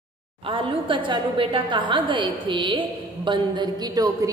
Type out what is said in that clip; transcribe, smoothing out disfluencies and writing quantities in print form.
आलू कचालू बेटा कहाँ गए थे? बंदर की टोकरी।